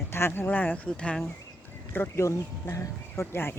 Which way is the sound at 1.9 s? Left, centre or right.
Left.